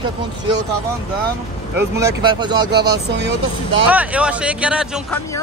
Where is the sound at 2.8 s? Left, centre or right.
Right.